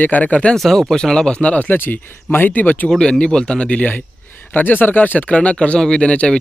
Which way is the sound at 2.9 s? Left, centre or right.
Centre.